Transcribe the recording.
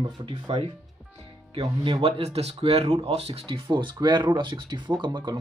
Number 45. Ki ong hangne, what is the square root of 64? Square root of 64 ka mut ka long.